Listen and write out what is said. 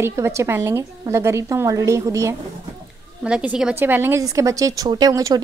गरीब के बच्चे पहन लेंगे, मतलब गरीब तो हम ऑलरेडी खुद ही हैं, मतलब किसी के बच्चे पहन लेंगे जिसके बच्चे छोटे होंगे, छोटी।